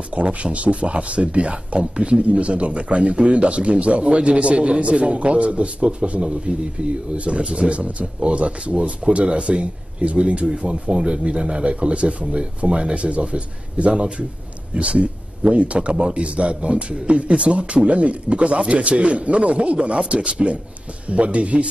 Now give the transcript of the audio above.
Corruption so far have said they are completely innocent of the crime, including Dasuki himself. Where did they say? Did they say in court? The spokesperson of the PDP, yes, was quoted as saying he's willing to refund 400 million naira collected from the former NSA's office. Is that not true? You see, when you talk about... Is that not true? It's not true. Let me, because I have to explain. No, hold on. I have to explain. But did he